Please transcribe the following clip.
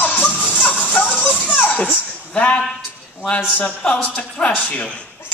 What the hell was that? That was supposed to crush you.